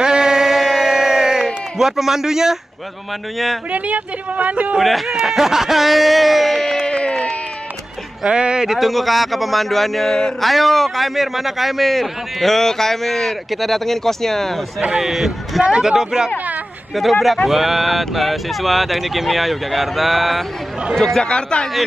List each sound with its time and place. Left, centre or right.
0.0 s a sound: centre
3.7 s speech: right
4.7 s a man's voice: centre
6.9 s a sound: centre
8.3 s a man's voice: centre
15.0 s a man's voice: centre
15.6 s speech: centre
16.9 s a man's voice: centre
21.2 s speech: centre